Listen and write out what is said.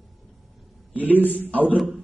He leaves outer.